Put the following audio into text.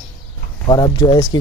और अब जो है इसकी।